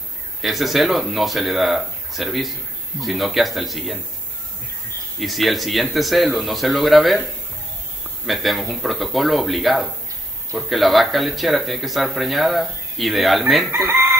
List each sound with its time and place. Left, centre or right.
0.4 s speech: centre
5.2 s speech: centre
8.3 s speech: centre
13.8 s chicken: right